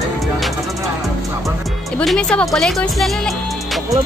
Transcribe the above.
এইবোৰ তুমি চব অকলেই কৰিছিলানে? সকলো।